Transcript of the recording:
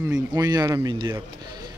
Ming, 10,5 ming deyapti.